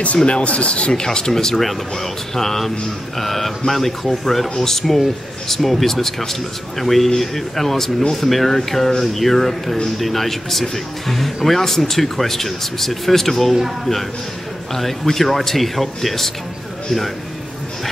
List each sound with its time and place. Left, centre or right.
0.3 s speech: left
1.0 s speech: centre
1.6 s speech: centre
14.7 s speech: centre